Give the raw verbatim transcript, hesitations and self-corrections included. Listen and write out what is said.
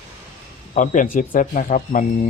ตอนเปลี่ยนชิปเซ็ตนะครับ มัน